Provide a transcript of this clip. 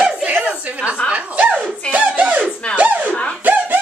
Santa's in his mouth. Santa in his mouth. Uh-huh.